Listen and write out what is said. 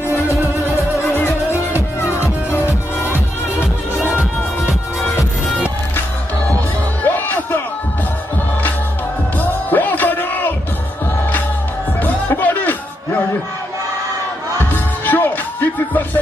Woza! Woza now! Ubani? Yeah. Sure, ngithi.